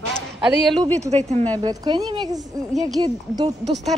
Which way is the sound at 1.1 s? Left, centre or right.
Right.